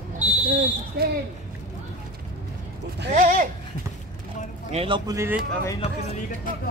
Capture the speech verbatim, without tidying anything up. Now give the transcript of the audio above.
sixteen, sixteen. Hey, hey! Ngayon lang pulilit, ngayon lang pinulikat dito.